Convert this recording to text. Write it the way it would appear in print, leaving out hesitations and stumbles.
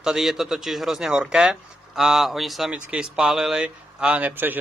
Tady je to totiž hrozně horké a oni se tam vždycky spálili a nepřežili.